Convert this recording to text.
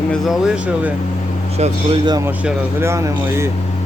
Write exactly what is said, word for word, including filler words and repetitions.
Ми залишили. Зараз пройдемо ще раз, глянемо і.